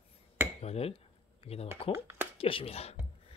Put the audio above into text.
이거를 여기다 놓고 끼워줍니다.